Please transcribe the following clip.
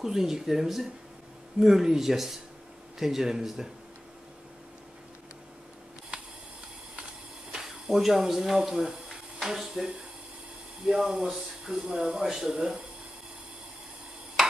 Kuzu inciklerimizi mühürleyeceğiz tenceremizde. Ocağımızın altını açtık. Yağımız kızmaya başladı.